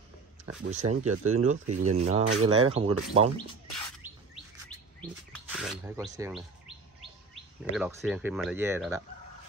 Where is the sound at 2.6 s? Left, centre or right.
Centre.